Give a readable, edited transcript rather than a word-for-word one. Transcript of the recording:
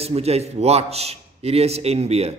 Moet jy watch. Hierdie is NB.